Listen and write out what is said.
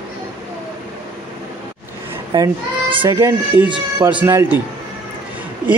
And second is personality.